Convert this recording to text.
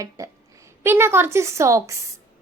പിന്നെ കുറച്ച് സോക്സ്.